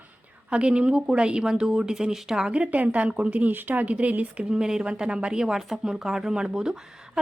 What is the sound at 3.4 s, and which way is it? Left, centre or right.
Speech, right.